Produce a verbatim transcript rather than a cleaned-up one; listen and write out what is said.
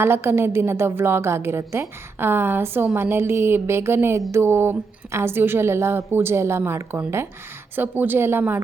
ನಾಲ್ಕನೇ ದಿನದ ವ್ಲಾಗ್ ಆಗಿರುತ್ತೆ. ಸೊ ಮನೇಲಿ ಬೇಗನೆ ಎದ್ದು ಆ್ಯಸ್ ಯೂಶ್ವಲ್ ಎಲ್ಲ ಪೂಜೆ ಎಲ್ಲ ಮಾಡಿಕೊಂಡೆ. ಸೊ ಪೂಜೆ ಎಲ್ಲ.